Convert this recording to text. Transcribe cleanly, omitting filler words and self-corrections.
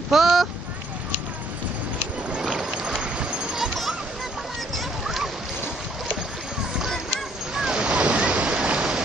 Ho!